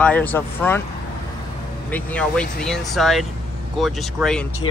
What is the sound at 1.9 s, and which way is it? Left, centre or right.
Speech, centre.